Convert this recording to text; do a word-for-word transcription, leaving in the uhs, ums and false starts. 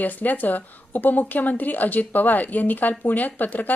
असल्याचं उपमुख्यमंत्री अजित पवार यांनी काल पुण्यात पत्रकार.